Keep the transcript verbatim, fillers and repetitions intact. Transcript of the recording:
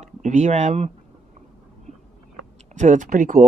V RAM. So it's pretty cool.